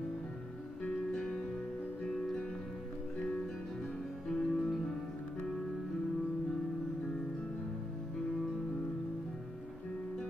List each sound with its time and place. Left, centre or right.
0.8 s music: centre
4.3 s music: centre